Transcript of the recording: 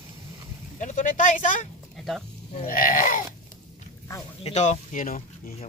Ano to na tayo isa? Ito? Ito, yan o. Yan siya.